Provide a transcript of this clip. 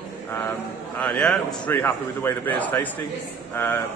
And yeah, we're just really happy with the way the beer's tasting.